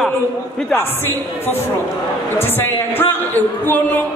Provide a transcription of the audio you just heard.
No ase foforɔ. Nti sɛ yɛka ekuo no.